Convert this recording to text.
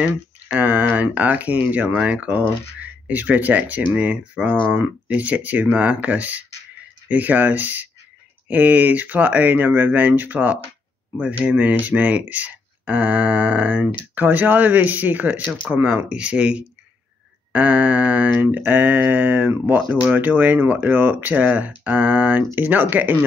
And Archangel Michael is protecting me from Detective Marcus because he's plotting a revenge plot with him and his mates. And because all of his secrets have come out, you see, and what they were doing, what they were up to, and he's not getting